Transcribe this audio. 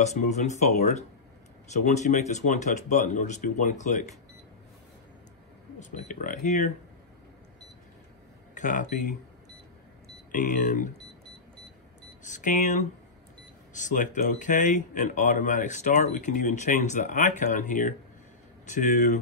Us moving forward. So once you make this one touch button, it'll just be one click. Let's make it right here. Copy and scan. Select OK and automatic start. We can even change the icon here to